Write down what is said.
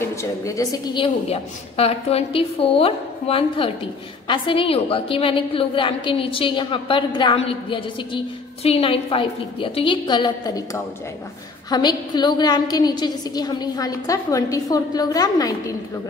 के नीचे रख दिया। जैसे कि ये हो गया 24 130। ऐसे नहीं होगा कि मैंने किलोग्राम के नीचे यहाँ पर ग्राम लिख दिया, जैसे कि 395 लिख दिया, तो ये गलत तरीका हो जाएगा। हमें किलोग्राम के नीचे, जैसे कि हमने यहाँ लिखा 24 किलोग्राम 19 किलोग्राम।